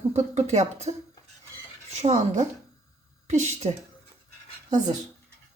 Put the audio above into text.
Pıt pıt yaptı. Şu anda pişti. Hazır.